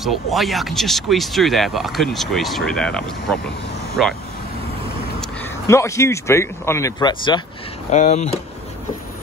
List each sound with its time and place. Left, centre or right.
0.0 s speech: centre
5.7 s speech: centre